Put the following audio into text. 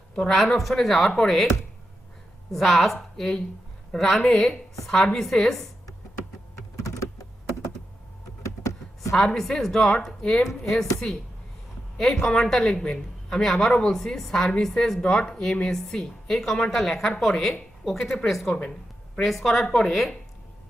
তো রান অপশনে যাওয়ার পরে জাস্ট এই রানে services.msc এই কমান্ডটা লিখবেন। আমি আবারও বলছি, services.msc এই কমান্ডটা লেখার পরে ওকেতে প্রেস করবেন। প্রেস করার পরে